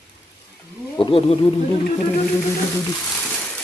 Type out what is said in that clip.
Aduh, aduh, aduh, aduh, aduh, aduh, aduh, aduh, aduh, aduh.